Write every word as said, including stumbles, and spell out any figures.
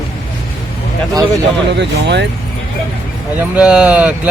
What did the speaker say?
এত লোকের জমায়েত। আজ আমরা।